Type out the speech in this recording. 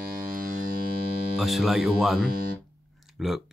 Oscillator 1, look,